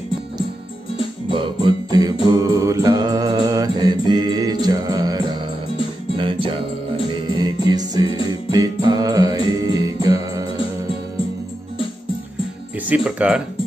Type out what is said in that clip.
बहुत भोला है बेचारा, न जाने किस पे आएगा। इसी प्रकार।